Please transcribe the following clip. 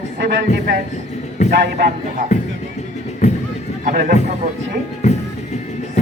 Civil defence Gaibandha. আমরা লক্ষ্য করছি।